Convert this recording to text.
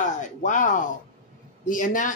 Wow. The